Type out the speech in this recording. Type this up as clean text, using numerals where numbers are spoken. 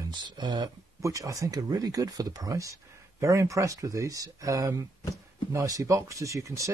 Which I think are really good for the price. Very impressed with these. Nicely boxed, as you can see.